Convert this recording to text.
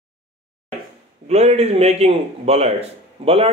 Gloriet is making bollards. Bollard.